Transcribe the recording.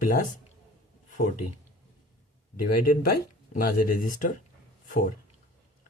Plus 40 divided by মাঝের resistor 4।